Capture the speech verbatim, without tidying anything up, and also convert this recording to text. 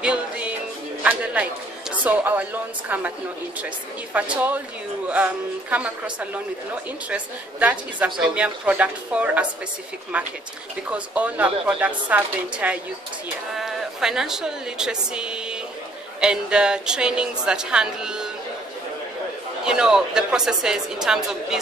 Building and the like. So our loans come at no interest. If at all you um, come across a loan with no interest, that is a premium product for a specific market because all our products serve the entire youth here. Uh, financial literacy and uh, trainings that handle you know, the processes in terms of business.